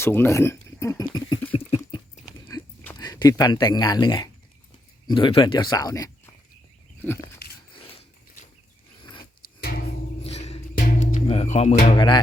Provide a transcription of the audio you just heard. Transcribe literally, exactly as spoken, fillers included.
สูงเนิน ทิศพันธ์แต่งงานหรือไง โดยเพื่อนเจ้าสาวเนี่ย เออข้อมือก็ได้